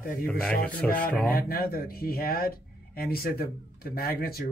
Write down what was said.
That he was talking about in Etna that he had, and he said the magnets are